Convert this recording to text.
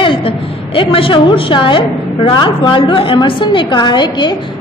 Health. एक मशहूर शायर राल्फ वाल्डो एमरसन ने कहा है कि